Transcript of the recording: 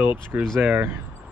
Phillips screws there.